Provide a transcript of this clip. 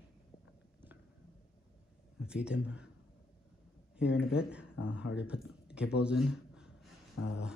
Feed them here in a bit. I already put the kibbles in.